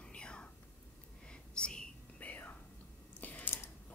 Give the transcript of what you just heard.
Sí, veo.